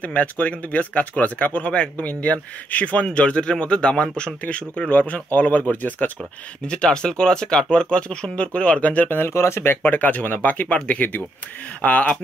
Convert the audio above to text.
Match করে কিন্তু বিয়াস কাজ করা আছে। কাপড় হবে একদম ইন্ডিয়ান শিফন জর্জেটের মধ্যে, দামান পোষণ থেকে শুরু করে lower portion all over gorgeous কাজ করা। নিচে টার্সেল করা আছে, কাটওয়ার্ক করা আছে, খুব সুন্দর করে অর্গানজার প্যানেল করা আছে। ব্যাক পার্টে কাজ হবে না, বাকি পার্ট দেখিয়ে দিব। আপনি।